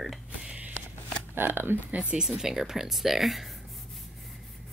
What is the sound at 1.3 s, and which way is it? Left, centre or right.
Speech, right.